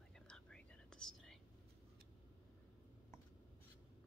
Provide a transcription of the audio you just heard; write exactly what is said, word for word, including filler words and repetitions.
Like I'm not very good at this today.